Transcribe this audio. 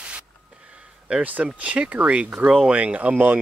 There's some chicory growing among